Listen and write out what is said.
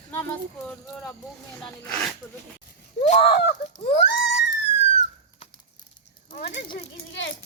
নামাজ পড়বে ওর আব্বু, মেয়ে না নিলে নামাজ পড়বে। আমাদের ঝুঁকি।